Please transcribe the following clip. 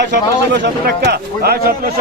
1700 17 টাকা, 1700।